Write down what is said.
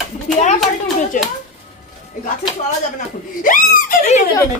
পেয়ারা পাড়তে উঠেছে। গাছে চড়া যাবে না এখন।